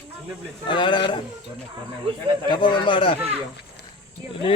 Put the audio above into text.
அடா அடா அடா. எப்போ வருமா அடா.